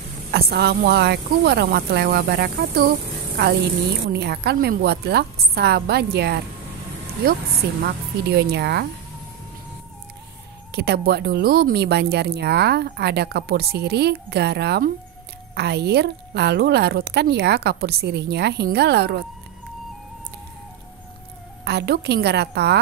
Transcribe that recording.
Assalamualaikum warahmatullahi wabarakatuh. Kali ini Uni akan membuat laksa Banjar. Yuk simak videonya. Kita buat dulu mie Banjarnya. Ada kapur sirih, garam, air, lalu larutkan ya kapur sirihnya hingga larut. Aduk hingga rata.